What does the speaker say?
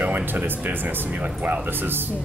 Go into this business and be like, wow, this is